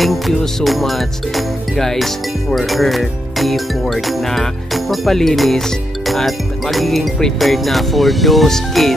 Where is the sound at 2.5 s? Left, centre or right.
Centre.